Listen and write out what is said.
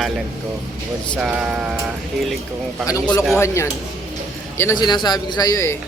Talent ko bukod sa hilig kong Anong pangingisda. kalokohan yan? Yan ang sinasabi ko sa iyo eh.